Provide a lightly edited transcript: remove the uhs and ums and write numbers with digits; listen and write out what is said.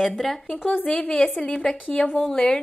Inclusive, esse livro aqui eu vou ler.